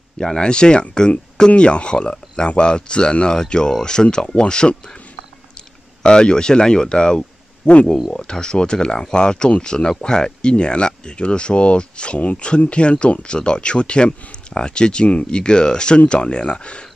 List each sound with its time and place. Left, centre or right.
0.2 s speech: left
6.0 s speech: left